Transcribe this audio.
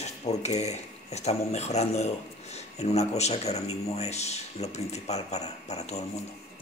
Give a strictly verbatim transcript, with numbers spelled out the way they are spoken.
Porque estamos mejorando en una cosa que ahora mismo es lo principal para, para todo el mundo.